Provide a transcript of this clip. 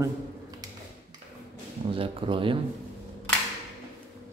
Закроем.